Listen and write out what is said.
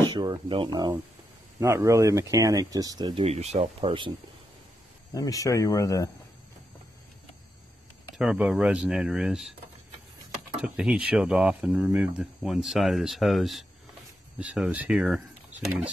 Sure, don't know. Not really a mechanic, just a do-it-yourself person. Let me show you where the turboresonator is. Took the heat shield off and removed the one side of this hose here, so you can